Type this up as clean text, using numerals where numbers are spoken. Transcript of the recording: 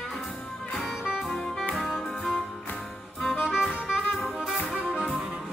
(no speech)